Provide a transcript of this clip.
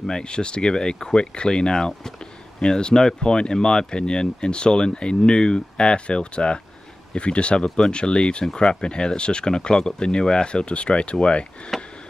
Mates, just to give it a quick clean out. You know, there's no point, in my opinion, installing a new air filter if you just have a bunch of leaves and crap in here that's just going to clog up the new air filter straight away.